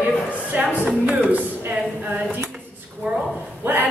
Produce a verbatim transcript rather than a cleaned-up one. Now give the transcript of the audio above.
If Sam's a moose and uh, Dean is a squirrel, what